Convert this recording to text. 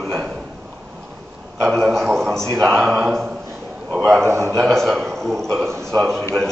لبنان قبل نحو 50 عاما، وبعد أن درس الحقوق والاقتصاد في.